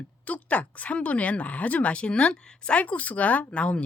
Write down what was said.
뚝딱 3분 후엔 아주 맛있는 쌀국수가 나옵니다.